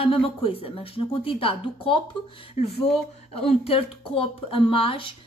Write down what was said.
A mesma coisa, mas na quantidade do copo levou um terço de copo a mais.